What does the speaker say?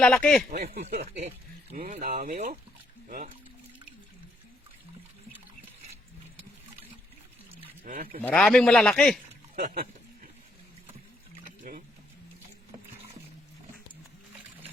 Malalaki. May malaki. Dami oh. Oh. Maraming malalaki.